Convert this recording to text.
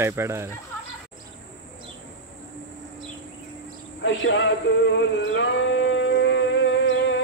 ट्रायपॅडार.